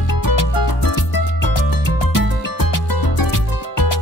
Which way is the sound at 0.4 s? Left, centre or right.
Left.